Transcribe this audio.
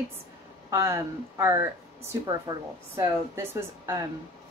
Are super affordable. So this was